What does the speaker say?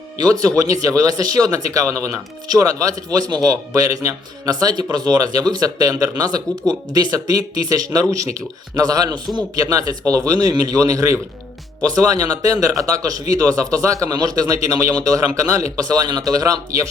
І от сьогодні з'явилася ще одна цікава новина. Вчора, 28 березня, на сайті Прозора з'явився тендер на закупку 10 тисяч наручників на загальну суму 15,5 мільйони гривень. Посилання на тендер, а також відео з автозаками можете знайти на моєму телеграм-каналі. Посилання на телеграм є в